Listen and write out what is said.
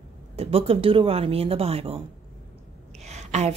The book of Deuteronomy in the Bible. I have